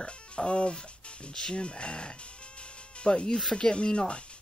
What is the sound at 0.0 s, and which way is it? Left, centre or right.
Speech, left.